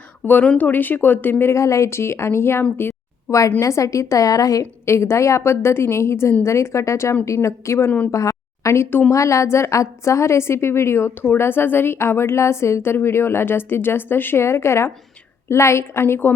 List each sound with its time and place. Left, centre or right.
0.4 s speech: left
0.7 s speech: left
1.5 s a woman's voice: left
3.2 s a woman's voice: left
4.9 s a woman's voice: left
7.9 s speech: left
8.1 s a sound: left
8.7 s a woman's voice: left
9.1 s a woman's voice: left